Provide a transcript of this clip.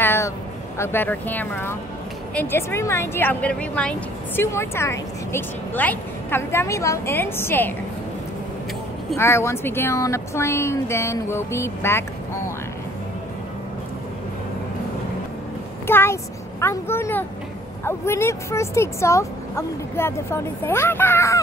Have a better camera. And just to remind you, I'm going to remind you 2 more times. Make sure you like, comment down below, and share. All right, once we get on the plane, then we'll be back on. Guys, I'm gonna, when it first takes off, I'm gonna grab the phone and say, hi guys!